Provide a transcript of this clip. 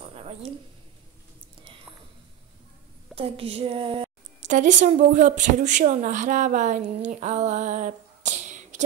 Nevadí. Takže tady jsem bohužel přerušila nahrávání, ale chtěla